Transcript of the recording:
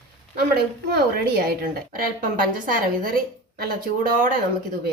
നമ്മുടെ ഉപ്പുമാവ് റെഡി ആയിട്ടുണ്ട്. ഒരല്പം പഞ്ചസാര വിതറി നല്ല ചൂടോടെ നമുക്കിത്.